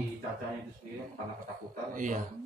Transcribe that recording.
Cacanya itu sendiri karena ketakutan. Iya.